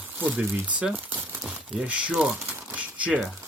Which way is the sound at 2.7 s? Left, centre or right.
Centre.